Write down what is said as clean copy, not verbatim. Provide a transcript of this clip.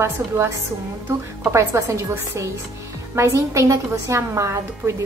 Sobre o assunto, com a participação de vocês. Mas entenda que você é amado por Deus.